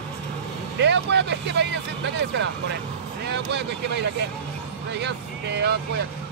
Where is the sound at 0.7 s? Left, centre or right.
Right.